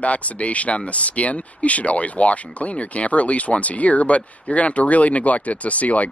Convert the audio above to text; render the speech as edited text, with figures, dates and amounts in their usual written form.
Oxidation on the skin. You should always wash and clean your camper at least once a year, but you're going to have to really neglect it to see